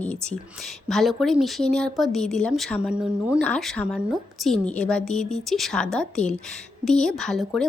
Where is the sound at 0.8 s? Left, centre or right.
Centre.